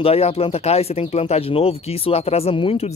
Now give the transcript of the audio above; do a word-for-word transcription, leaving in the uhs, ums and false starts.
Aí a planta cai, você tem que plantar de novo, que isso atrasa muito.